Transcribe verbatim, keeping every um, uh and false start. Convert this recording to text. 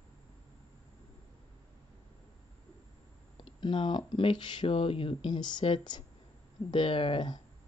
Now make sure you insert the